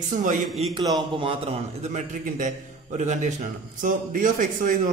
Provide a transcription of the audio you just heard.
എക്സും വൈയും ഈക്വൽ ആവുമ്പോൾ മാത്രമാണ്. ഇത് മെട്രിക്കിന്റെ ഒരു കണ്ടീഷനാണ്. So d of x y എന്ന്.